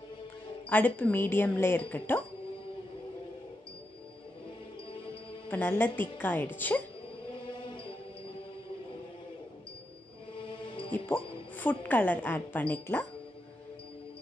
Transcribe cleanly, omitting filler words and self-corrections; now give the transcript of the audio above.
அடுப்பு மீடியமில் இருக்கட்டும். இப்போ நல்லா திக்காயிடுச்சு. இப்போது food colour add பண்ணிக்கலாம்.